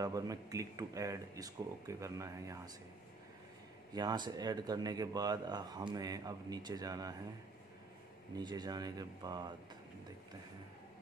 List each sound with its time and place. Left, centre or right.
0.0 s speech: centre
3.9 s speech: centre
8.4 s speech: centre